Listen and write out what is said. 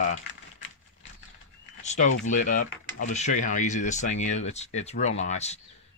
Stove lit up. I'll just show you how easy this thing is. It's real nice.